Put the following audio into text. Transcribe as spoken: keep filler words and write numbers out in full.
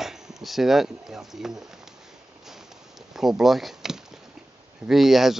You see that? Healthy, isn't it? Poor bloke. If he has